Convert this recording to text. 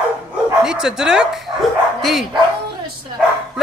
Niet te druk. Die. Heel rustig.